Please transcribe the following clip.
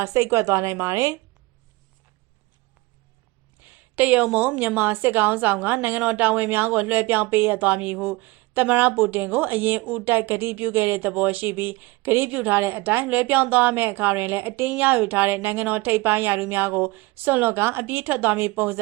စိတ်ကွက်သွားနိုင်ပါတယ်။တရုတ်မွန်မြန်မာစစ်ခေါင်းဆောင်က နိုင်ငံတော်တာဝန်များကိုလွှဲပြောင်းပေးရသွားမည်ဟု သမ္မတပူတင်ကို အရင်ဦးတိုက်ကတိပြုခဲ့တဲ့သဘောရှိပြီး ကတိပြုထားတဲ့အတိုင်းလွှဲပြောင်းသွားမယ့်အခါတွင်လည်း အတင်းရယူထားတဲ့နိုင်ငံတော်ထိပ်ပိုင်းရာထူးများကိုစွန့်လွှတ်ကအပြီးထွက်သွားမည့်ပုံစံ။